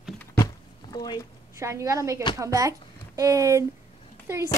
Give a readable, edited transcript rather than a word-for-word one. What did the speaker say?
Boy, Sean, you gotta make a comeback in 30 seconds.